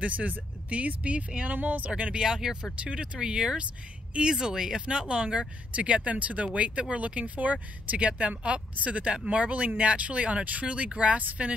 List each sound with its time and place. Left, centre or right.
0.0 s speech: right
1.5 s speech: right
2.1 s speech: centre